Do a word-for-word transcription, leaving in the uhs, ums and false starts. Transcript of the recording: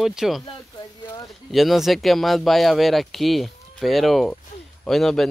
Mucho. Yo no sé qué más vaya a ver aquí, pero hoy nos venimos.